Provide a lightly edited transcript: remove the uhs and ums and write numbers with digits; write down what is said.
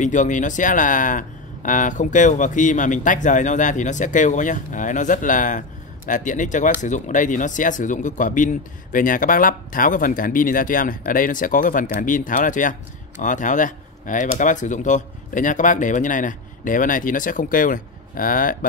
Bình thường thì nó sẽ là không kêu, và khi mà mình tách rời nhau ra thì nó sẽ kêu các bác nhá. Đấy, nó rất là tiện ích cho các bác sử dụng. Ở đây thì nó sẽ sử dụng cái quả pin, về nhà các bác lắp tháo cái phần cản pin này ra cho em này. Ở đây nó sẽ có cái phần cản pin tháo ra cho em. Đó, tháo ra. Đấy, và các bác sử dụng thôi. Đây nha, các bác để vào như này này, để vào này thì nó sẽ không kêu này. Đấy,